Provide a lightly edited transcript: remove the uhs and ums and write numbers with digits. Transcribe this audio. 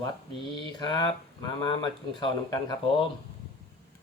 วัสดีครับ มามามากินข้าวนำกันครับผม